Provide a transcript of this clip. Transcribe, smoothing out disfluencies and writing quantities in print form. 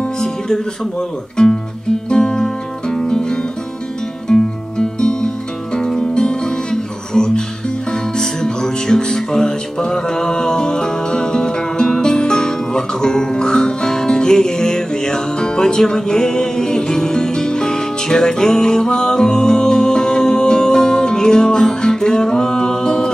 Стихи Давида Самойлова. Ну вот, сыночек, спать пора. Вокруг деревья потемнели, чернее вороньего пера.